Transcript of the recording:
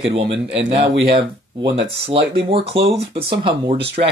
woman, and now we have one that's slightly more clothed, but somehow more distracting.